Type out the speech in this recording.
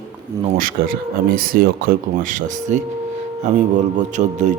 নমস্কার, আমি শ্রী অক্ষয় কুমার শাস্ত্রী। আমি বলবো 14ই।